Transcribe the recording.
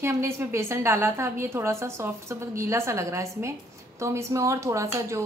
हमने इसमें बेसन डाला था, अब ये थोड़ा सा सॉफ्ट सा गीला सा लग रहा है इसमें, तो हम इसमें और थोड़ा सा जो